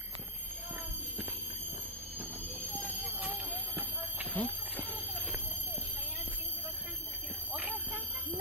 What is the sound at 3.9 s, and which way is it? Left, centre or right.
Horse, right.